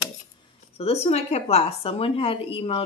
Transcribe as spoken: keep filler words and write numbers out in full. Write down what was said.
So this one I kept last. Someone had emailed.